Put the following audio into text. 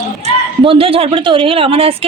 বন্ধু, ঝটপট তৈরি হলো আমার আজকে।